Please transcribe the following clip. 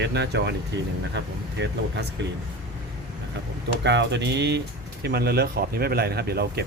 Test หน้าจออีกทีหนึ่งนะครับผม test ระบบ touch screen นะครับผมตัวกาวตัวนี้ที่มันเลอะๆขอบนี้ไม่เป็นไรนะครับ เดี๋ยวเราเก็บ